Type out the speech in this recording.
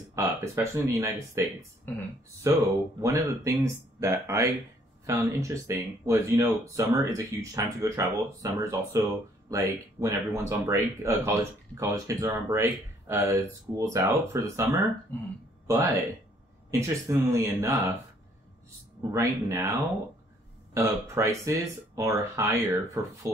Up, especially in the United States. So one of the things that I found interesting was, you know, summer is a huge time to go travel. Summer is also like when everyone's on break, college kids are on break, school's out for the summer. But interestingly enough, right now, prices are higher for